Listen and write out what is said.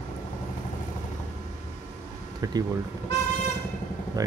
30 volt.